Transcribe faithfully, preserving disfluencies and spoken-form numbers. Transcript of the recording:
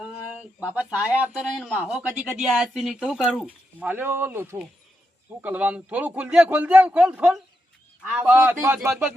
બાપા સાયા આપતો નહીં ને માહો કદી કદી આયા છે નહીં તો શું કરું? માલ્યો લોથો, શું કરવાનું? થોડું ખોલજે, ખોલજે, ખોલ ખોલ. બસ બસ બસ બસ.